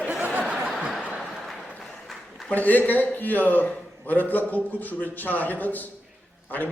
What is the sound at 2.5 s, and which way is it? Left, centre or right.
A man's voice, left.